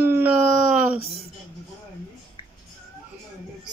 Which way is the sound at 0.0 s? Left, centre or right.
Centre.